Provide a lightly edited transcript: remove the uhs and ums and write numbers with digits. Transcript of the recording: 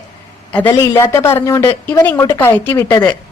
അതല്ലേ ഇല്ലാത്ത പറഞ്ഞുകൊണ്ട് ഇവൻ ഇങ്ങോട്ട് കയറ്റി വിട്ടത്.